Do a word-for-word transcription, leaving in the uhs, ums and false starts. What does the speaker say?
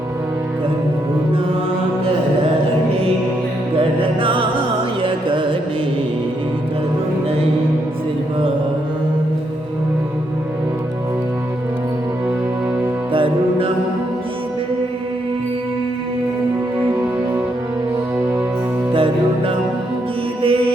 கருணாகரனே கணநாயகனே கருணை செய்வாய். தருணம் இதே, தருணம் இதே.